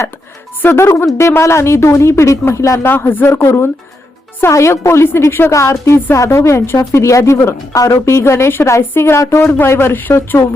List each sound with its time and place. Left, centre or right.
0.6 s speech: left
5.5 s a woman's voice: left
9.4 s speech: left